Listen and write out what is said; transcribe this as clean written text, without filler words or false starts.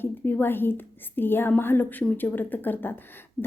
विवाहित स्त्रिया महालक्ष्मीचे व्रत करतात.